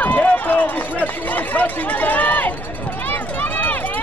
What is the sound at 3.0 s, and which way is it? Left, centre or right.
Run, left.